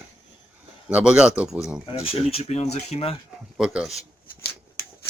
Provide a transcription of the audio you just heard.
Na bogato, Puzon. A jak się liczy pieniądze w Chinach? Pokaż.